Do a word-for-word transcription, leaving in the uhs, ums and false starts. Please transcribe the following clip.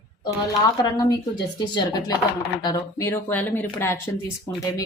లా పరంగా మీకు జస్టిస్ జరగట్లేదు అనుకుంటారో, మీరు ఒకవేళ మీరు ఇప్పుడు యాక్షన్ తీసుకుంటే.